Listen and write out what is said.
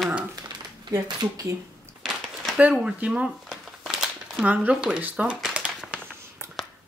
Gli azuki. Per ultimo mangio questo.